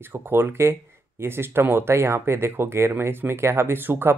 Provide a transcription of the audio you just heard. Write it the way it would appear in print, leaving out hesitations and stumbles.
इसको खोल के ये सिस्टम होता है। यहाँ पे देखो गेयर में, इसमें क्या है, अभी सूखा।